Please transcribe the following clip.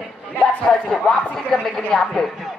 Left side से वापसी करने के लिए यहाँ पे।